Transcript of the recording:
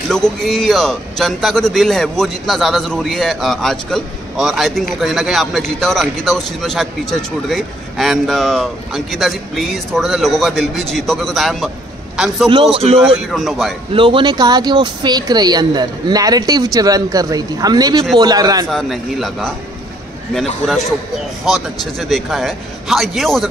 लोगों की जनता का जो दिल है वो जितना ज़्यादा ज़रूरी है आजकल, और I think वो कहीं ना कहीं आपने जीता और अंकिता उस चीज़ में शायद पीछे छूट गई। And Ankita ji please थोड़ा सा लोगों का दिल भी जीतो, because I am so close to you, I really don't know why. लोगों ने कहा कि वो फेक रही, अंदर नैरेटिव रन कर रही थी। हमने भी बोला रन, ऐसा नहीं लगा, मैंने पूरा शो बहुत अच्छे से देखा है। हाँ ये हो सकता।